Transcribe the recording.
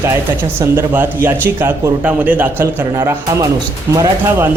काय, त्याच्या संदर्भात याचिका कोर्टामध्ये दाखल करणारा हा माणूस मराठा.